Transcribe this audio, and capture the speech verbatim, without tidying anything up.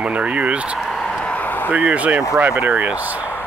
When they're used, they're usually in private areas.